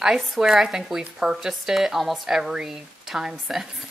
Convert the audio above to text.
I swear I think we've purchased it almost every time since.